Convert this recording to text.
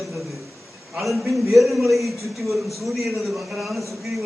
சென்றது. அதன் பின் மேருமலையைச் சுற்றி வரும் சூரியனது மகனான சுக்கிரீவ.